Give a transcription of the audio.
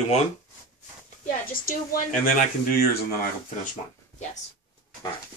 One? Yeah, just do one. And then I can do yours, and then I can finish mine. Yes. All right.